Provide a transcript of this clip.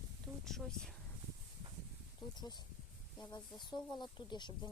Тут щось. Тут щось. Я вас засовувала туди, щоб ви